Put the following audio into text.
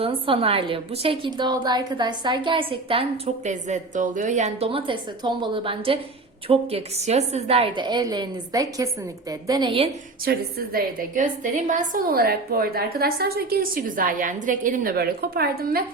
Son hali bu şekilde oldu arkadaşlar. Gerçekten çok lezzetli oluyor. Yani domates ve ton balığı bence çok yakışıyor. Sizler de evlerinizde kesinlikle deneyin. Şöyle sizlere de göstereyim. Ben son olarak bu arada arkadaşlar şöyle gelişi güzel, yani direkt elimle böyle kopardım ve